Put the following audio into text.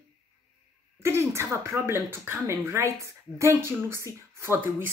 They didn't have a problem to come and write, "Thank you, Lucy, for the whistle."